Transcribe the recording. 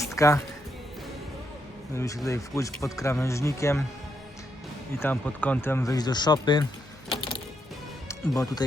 Żeby się tutaj wkłuć pod krawężnikiem i tam pod kątem wyjść do szopy, bo tutaj.